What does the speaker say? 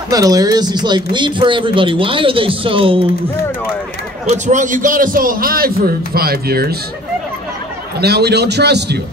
Isn't that hilarious? He's like, weed for everybody. Why are they so paranoid? What's wrong? You got us all high for 5 years, and now we don't trust you.